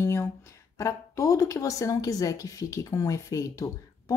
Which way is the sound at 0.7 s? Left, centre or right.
Left.